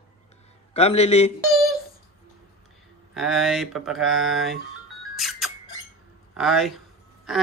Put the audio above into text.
Come, Lily. Hi, Papakay. Hi.